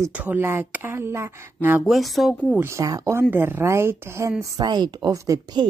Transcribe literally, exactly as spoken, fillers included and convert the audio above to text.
Zitholakala ngakwesokudla, on the right hand side of the page.